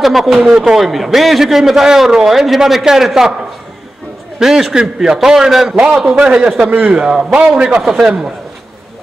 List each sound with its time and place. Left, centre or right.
0.0 s a man's voice: centre
4.4 s a man's voice: centre
6.7 s a man's voice: right
7.0 s a man's voice: centre
7.8 s a man's voice: centre